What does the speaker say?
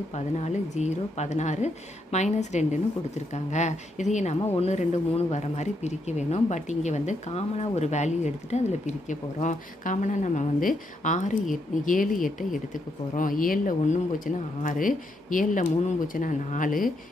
14 0 16 -2ன்னு கொடுத்துருக்காங்க. இதையே நம்ம 1 2 3 வர மாதிரி பிரிக்க வேணும். பட் இங்கே வந்து காமனாக ஒரு வேல்யூ எடுத்துகிட்டு அதில் பிரிக்க போகிறோம். காமனாக நம்ம வந்து 6 8 7 8 எடுத்துக்க போகிறோம். 7ல் 1 போச்சுன்னா 6, 7ல் 3 போச்சுன்னா 4.